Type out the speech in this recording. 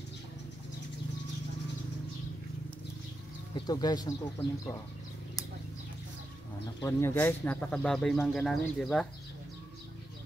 Ito guys, ang kukunin ko. Oh. Oh, nakuha niyo guys, napakababay mangga namin, di ba?